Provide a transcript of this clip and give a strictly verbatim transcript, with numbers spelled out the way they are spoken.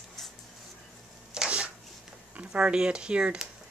I've already adhered.